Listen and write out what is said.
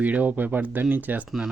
Video ఉపయోగపడుతుందని నేను చేస్తున్నాను.